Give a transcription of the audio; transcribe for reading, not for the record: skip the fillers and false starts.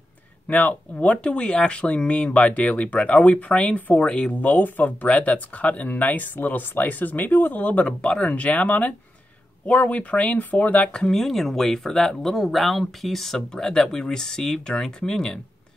Now, what do we actually mean by daily bread? Are we praying for a loaf of bread that's cut in nice little slices, maybe with a little bit of butter and jam on it? Or are we praying for that communion wafer, that little round piece of bread that we receive during communion?